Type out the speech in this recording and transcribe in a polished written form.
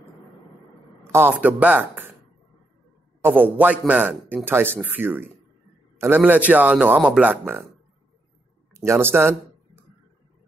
Off the back of a white man in Tyson Fury. And let me let y'all know, I'm a black man. You understand?